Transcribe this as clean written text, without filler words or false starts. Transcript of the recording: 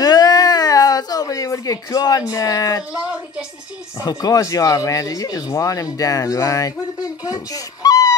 Yeah, I was hoping he would get caught, Matt. Of course you are, Randy. You just want him down, right?